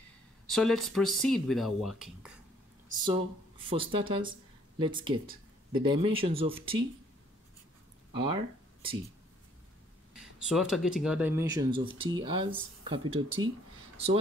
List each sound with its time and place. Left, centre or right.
0.5 s speech: centre
3.1 s speech: centre
8.1 s speech: centre
10.4 s speech: centre